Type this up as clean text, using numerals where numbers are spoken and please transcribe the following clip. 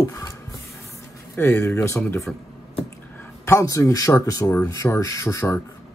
Hey, there you go, something different. Pouncing Sharkosaur, shark.